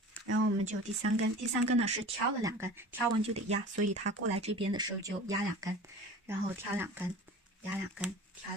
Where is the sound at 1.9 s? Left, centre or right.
Centre.